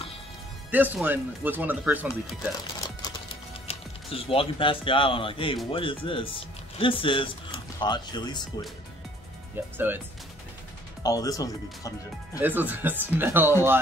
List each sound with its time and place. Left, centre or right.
0.7 s speech: centre
2.8 s music: centre
3.6 s speech: left
9.8 s speech: centre
11.0 s speech: centre
12.4 s speech: centre